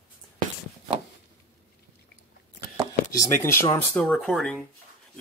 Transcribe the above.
Just making sure I'm still recording.